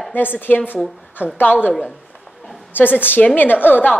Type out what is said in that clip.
那是天福很高的人，这是前面的恶道。